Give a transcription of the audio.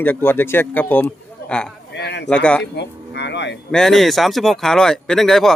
อยากตรวจอยากเช็คครับผม แล้วก็ 36 500 แม่นี่36 500เป็นจังไดพ่อ?